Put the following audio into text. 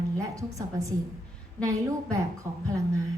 และทุกสรรพสิ่งในรูปแบบของพลังงาน